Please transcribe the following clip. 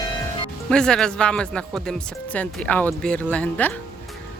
Ми зараз з вами знаходимося в центрі Аутбірленда.